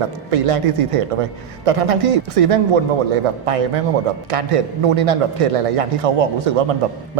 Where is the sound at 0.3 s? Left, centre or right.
Right.